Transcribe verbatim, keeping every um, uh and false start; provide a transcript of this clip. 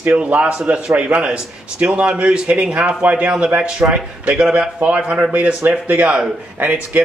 Still last of the three runners. Still No Moves heading halfway down the back straight. They've got about five hundred metres left to go, and it's getting